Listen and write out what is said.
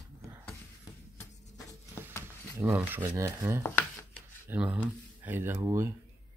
المهم شو بدنا إحنا، المهم هيدا هو.